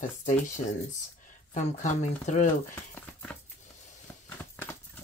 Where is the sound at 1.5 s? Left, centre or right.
Left.